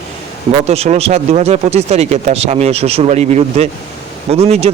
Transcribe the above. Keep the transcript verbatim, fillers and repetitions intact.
গত ষোলো সাত দু হাজার পঁচিশ তারিখে তার স্বামী ও শ্বশুরবাড়ির বিরুদ্ধে বধূ নির্যাতন।